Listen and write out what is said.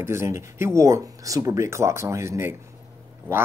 This, and he wore super big clocks on his neck. Why?